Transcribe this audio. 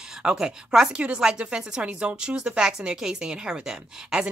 Okay. Prosecutors, like defense attorneys, don't choose the facts in their case. They inherit them. As an